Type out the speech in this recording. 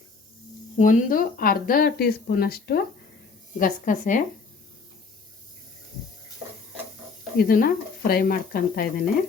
ಒಂದು ಅರ್ಧ ಟೀ ಸ್ಪೂನಷ್ಟು ಗಸಗಸೆ. ಇದನ್ನು ಫ್ರೈ ಮಾಡ್ಕೊತಾ ಇದ್ದೀನಿ.